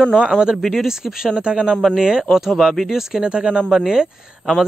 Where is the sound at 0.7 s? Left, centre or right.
Centre.